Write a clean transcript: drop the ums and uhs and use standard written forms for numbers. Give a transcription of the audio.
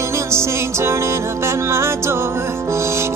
Insane, turning up at my door.